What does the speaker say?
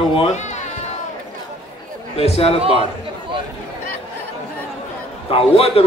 Award. The salad bar. Ta awor.